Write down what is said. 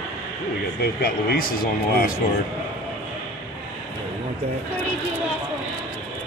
Ooh, we both got Luis's on the last card. You want that? 32 last one.